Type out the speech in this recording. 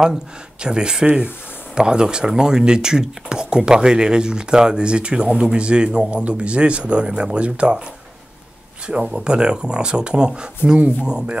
Qui avait fait, paradoxalement, une étude pour comparer les résultats des études randomisées et non randomisées, ça donne les mêmes résultats. On ne voit pas d'ailleurs comment lancer autrement. Nous,